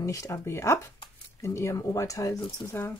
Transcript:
Nicht AB ab, in ihrem Oberteil sozusagen.